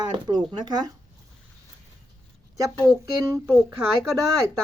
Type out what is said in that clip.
การปลูกนะคะ จะปลูกกินปลูกขายก็ได้